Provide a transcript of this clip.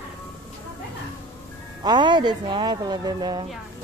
Ah, that's why Falabella. Yeah.